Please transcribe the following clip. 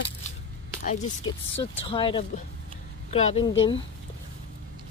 I just get so tired of grabbing them.